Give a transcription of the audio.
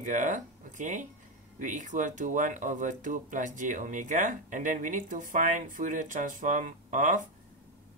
Okay, we equal to 1 over 2 plus j omega, and then we need to find Fourier transform of.